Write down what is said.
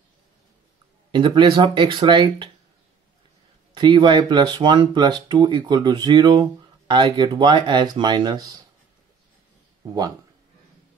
In the place of x write 3y plus 1 plus 2 equal to 0. I get y as minus 1.